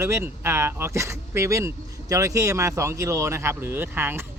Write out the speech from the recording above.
เว่นออกจากเซเว่นจระเข้มา 2 กิโลนะครับ หรือทาง